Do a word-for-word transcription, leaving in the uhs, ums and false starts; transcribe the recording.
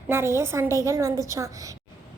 நிறைய சண்டைகள் வந்துச்சாம்.